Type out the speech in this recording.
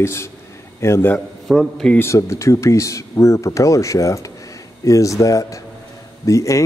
And that front piece of the two-piece rear propeller shaft is that the